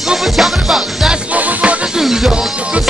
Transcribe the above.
What we're talking about. That's what we're gonna do, y'all. 'Cause